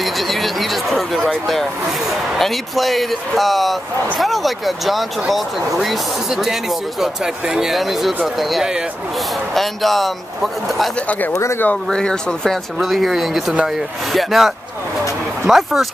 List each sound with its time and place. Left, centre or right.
0.0 s a sound: centre
1.5 s speech: centre
11.0 s speech: left
11.3 s speech: left
11.9 s speech: centre